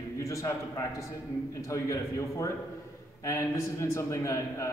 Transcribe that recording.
You just have to practice it until you get a feel for it. And this has been something that